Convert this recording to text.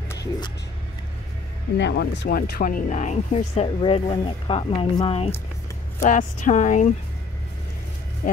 Cute. And that one is $129. Here's that red one that caught my mind last time.